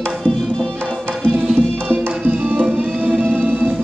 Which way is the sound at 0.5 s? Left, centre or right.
Left.